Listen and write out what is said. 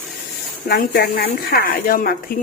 หลังจากนั้นค่ะเราหมักทิ้ง